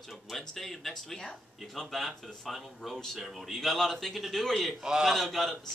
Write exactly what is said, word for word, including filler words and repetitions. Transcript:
So Wednesday of next week, Yep. you come back for the final rose ceremony. You got a lot of thinking to do, or you Uh, kind of got it?